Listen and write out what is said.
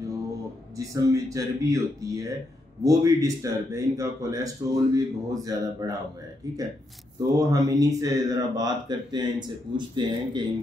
जो जिस्म में चर्बी होती है वो भी डिस्टर्ब है, इनका कोलेस्ट्रॉल भी बहुत ज़्यादा बढ़ा हुआ है। ठीक है, तो हम इन्हीं से ज़रा बात करते हैं, इनसे पूछते हैं कि।